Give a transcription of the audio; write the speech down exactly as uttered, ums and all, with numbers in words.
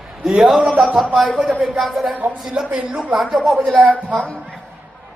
เดี๋ยวลำดับถัดไปก็จะเป็นการแสดงของศิลปินลูกหลานเจ้าพ่อพญาแลทั้ง